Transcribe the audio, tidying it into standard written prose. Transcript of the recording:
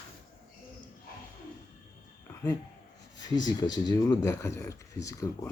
মানে ফিজিক্যাল, যেগুলো দেখা যায় আর কি, ফিজিক্যাল।